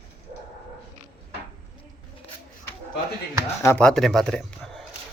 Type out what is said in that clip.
பார்த்துட்டீங்களா? ஆ, பார்த்துட்டேன் பார்த்துட்டேன்.